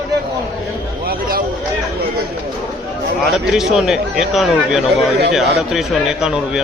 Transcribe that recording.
3891 રૂપિયાનો ભાવ છે. 3891 રૂપિયા.